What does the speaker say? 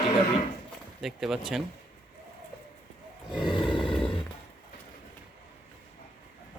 গাভী দেখতে পাচ্ছেন।